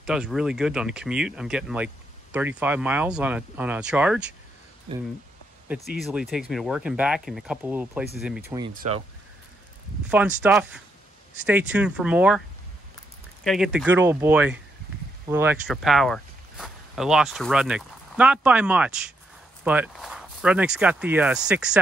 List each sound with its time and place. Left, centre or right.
0.0 s speech: centre
4.9 s speech: centre
5.9 s speech: centre; by 9.0 s right
10.0 s speech: centre
13.4 s speech: centre